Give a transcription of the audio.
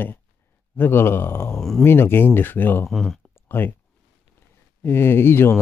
だから、見なきゃいいんですよ。うん。はい。以上。